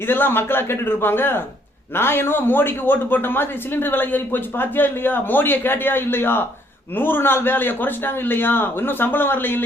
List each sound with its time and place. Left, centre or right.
0.1 s speech: left